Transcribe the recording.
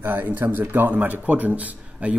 In terms of Gartner Magic Quadrants,